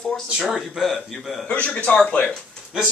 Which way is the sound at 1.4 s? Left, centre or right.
Left.